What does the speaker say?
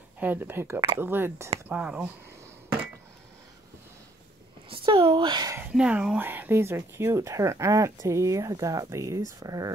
Had to pick up the lid to the bottle. So now these are cute. Her auntie got these for her.